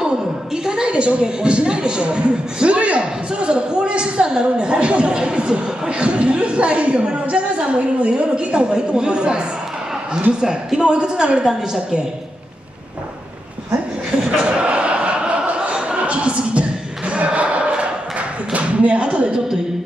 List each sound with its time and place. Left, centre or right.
0.7 s a man's voice: right
10.4 s a man's voice: centre
14.2 s a sound: right